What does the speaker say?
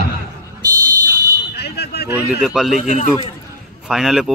গোল দিতে পারলেই কিন্তু ফাইনালে।